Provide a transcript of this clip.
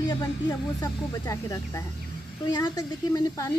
बनती है वो सबको बचा के रखता है। तो यहाँ तक देखिए मैंने पानी।